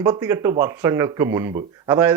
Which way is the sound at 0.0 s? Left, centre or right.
Centre.